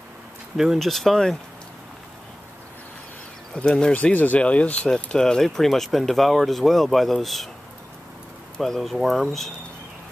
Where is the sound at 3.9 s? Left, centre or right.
Left.